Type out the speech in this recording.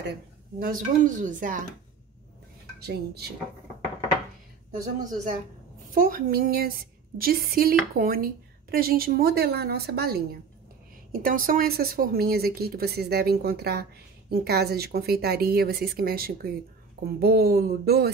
Nós vamos usar, gente, nós vamos usar forminhas de silicone pra gente modelar a nossa balinha. Então, são essas forminhas aqui que vocês devem encontrar em casa de confeitaria, vocês que mexem com bolo, doce.